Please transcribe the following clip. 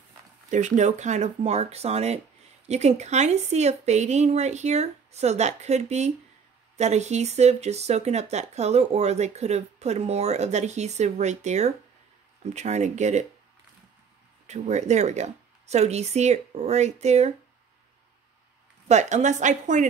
There's no kind of marks on it. You can kind of see a fading right here. So that could be that adhesive just soaking up that color, or they could have put more of that adhesive right there. I'm trying to get it to where, there we go. So do you see it right there? But unless I point it